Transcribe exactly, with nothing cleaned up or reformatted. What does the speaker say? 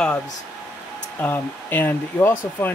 Um, and you also find